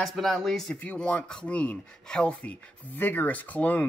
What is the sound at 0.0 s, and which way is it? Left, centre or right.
Speech, centre.